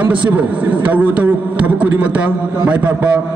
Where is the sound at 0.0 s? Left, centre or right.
Centre.